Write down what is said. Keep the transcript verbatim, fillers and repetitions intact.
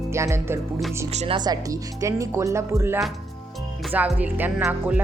त्यानंतर पुढील शिक्षणासाठी त्यांनी कोल्हापूरला जावे त्यांना कोल्हा.